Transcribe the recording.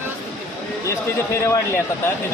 एसटीचे फेरे वाढले आहेत आता.